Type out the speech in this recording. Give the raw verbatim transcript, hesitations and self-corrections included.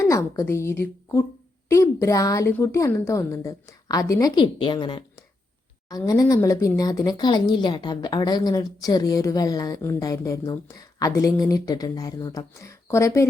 നമുക്കത് ഈ ഒരു കുട്ടി ബ്രാലുകുട്ടിയാണെന്ന് തോന്നുന്നുണ്ട്, അതിനെ കിട്ടി. അങ്ങനെ അങ്ങനെ നമ്മൾ പിന്നെ അതിനെ കളഞ്ഞില്ല കേട്ടോ. അവിടെ ഇങ്ങനെ ഒരു ചെറിയൊരു വെള്ളം ഉണ്ടായിട്ടുണ്ടായിരുന്നു, അതിലിങ്ങനെ ഇട്ടിട്ടുണ്ടായിരുന്നു കേട്ടോ. കുറേ പേര്.